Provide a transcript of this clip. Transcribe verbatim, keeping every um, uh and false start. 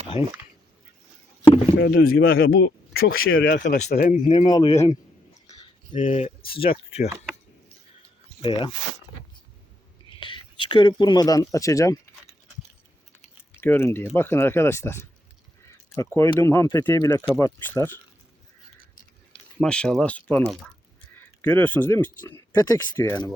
Bakayım. Gördüğünüz gibi arkadaşlar bu çok işe yarıyor arkadaşlar. Hem nemi alıyor hem e, sıcak tutuyor. Veya hiç körük vurmadan açacağım. Görün diye. Bakın arkadaşlar. Bak koyduğum ham peteği bile kabartmışlar. Maşallah, subhanallah. Görüyorsunuz değil mi? Petek istiyor yani bu.